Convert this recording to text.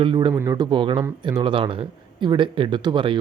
മുന്നോട്ട് പോകണം എന്നുള്ളതാണ് ഇവിടെ എടുത്തു പറയുക.